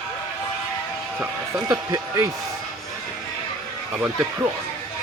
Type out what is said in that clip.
자, 산타페 에이스 아반떼 프로.